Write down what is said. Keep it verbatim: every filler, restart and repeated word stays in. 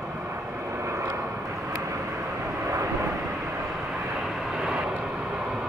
(no speech)